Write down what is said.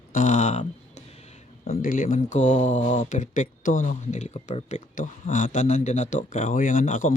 Dili man ko perpekto, no, dili ko perpekto. Tanan jud nato kahuyangan ako.